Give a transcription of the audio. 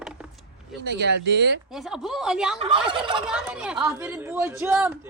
Yine geldi. Neyse bu Alihan'ın aferin Alihan. Aferin buacığım.